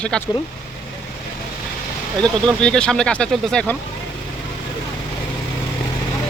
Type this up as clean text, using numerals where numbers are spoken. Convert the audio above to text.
কাজ করুন। এই যে চৌদ্দগ্রাম ক্লিনিকের সামনে কাজটা চলতেছে এখন।